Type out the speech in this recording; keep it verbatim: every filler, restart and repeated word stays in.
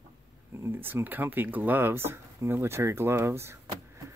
Some comfy gloves, military gloves.